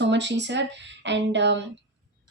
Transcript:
So much Sri sir. And.